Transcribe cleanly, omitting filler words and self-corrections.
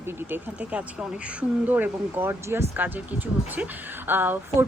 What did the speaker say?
বিডিতে। এখান থেকে আজকে অনেক সুন্দর এবং গর্জিয়াস কাজের কিছু হচ্ছে ফোর।